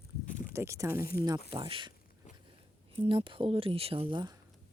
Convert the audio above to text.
Burada iki tane hünnap var. Hünnap olur inşallah.